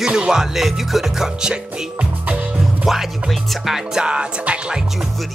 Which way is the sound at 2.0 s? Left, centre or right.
Right.